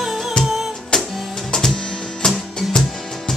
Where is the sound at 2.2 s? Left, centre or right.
Left.